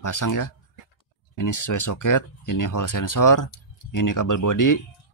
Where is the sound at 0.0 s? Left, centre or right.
Left.